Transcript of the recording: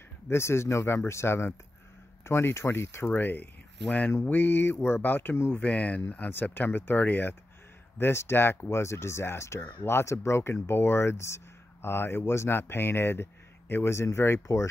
This is November 7th, 2023. When we were about to move in on September 30th, this deck was a disaster. Lots of broken boards. It was not painted. It was in very poor